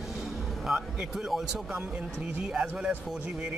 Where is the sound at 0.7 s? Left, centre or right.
Centre.